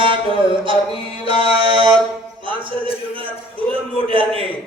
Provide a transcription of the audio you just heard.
अनिला. माणसाच्या जीवनात दोन मोठे हानी.